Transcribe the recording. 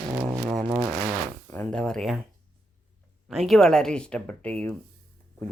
ഞാൻ എന്താ പറയുക, എനിക്ക് വളരെ ഇഷ്ടപ്പെട്ടു ഈ.